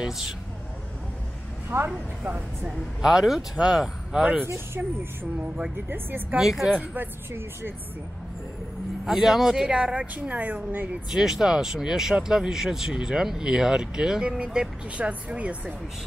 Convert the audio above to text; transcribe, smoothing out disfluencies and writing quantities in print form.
Հարութ կարծեմ։ Հարութ, հա, Հարութ։ Բայց ես չեմ հիշում ով է, գիտես, ես կարդացի, բայց չհիշեցի։ Իրա մոտ ձեր առաջին նայողներից։ Ճիշտ է ասում, ես շատ լավ հիշեցի իրան, իհարկե։ Դե մի դեպք հիշացրու, ես էլ հիշեմ։